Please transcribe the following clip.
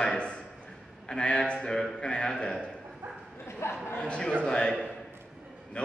And I asked her, can I have that? And she was like, no.